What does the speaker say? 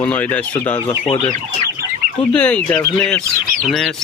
Воно йде сюди, заходить. Туди йде вниз, вниз.